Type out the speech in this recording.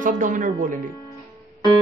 सब डोमिनेंट बोलेंगे।